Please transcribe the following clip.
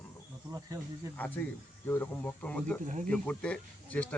আছে কেউ এরকম ভক্তের মধ্যে কেউ করতে চেষ্টা।